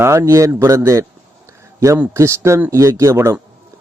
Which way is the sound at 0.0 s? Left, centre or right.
Right.